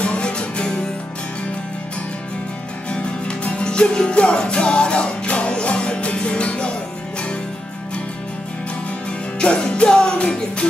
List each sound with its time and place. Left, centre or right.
0.0 s music: left
3.6 s music: centre
9.4 s music: left